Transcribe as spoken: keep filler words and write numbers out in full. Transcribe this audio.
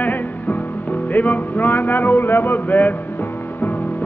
Babe, I'm trying that old level best.